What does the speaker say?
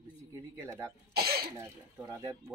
Basically ke ladak na Toradet.